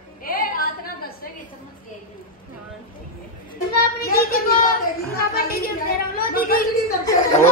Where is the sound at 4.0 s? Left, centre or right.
Left.